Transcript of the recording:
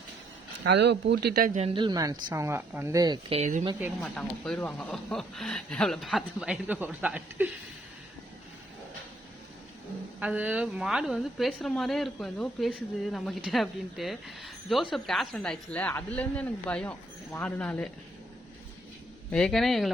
கதவை பூட்டிட்டா ஜென்டில்மேன்ஸ் அவங்க வந்து எதுவுமே கேட்க மாட்டாங்க, போயிடுவாங்க. நம்மளை பார்த்து பயந்து ஓடுறாட்டு. அது மாடு வந்து பேசுகிற மாதிரியே இருக்கும், ஏதோ பேசுது நம்மக்கிட்ட அப்படின்ட்டு. ஜோசப் ஆக்சிடென்ட் ஆயிடுச்சுல, அதுலேருந்து எனக்கு பயம் மாடுனாலே. ஏற்கனவே எங்களை.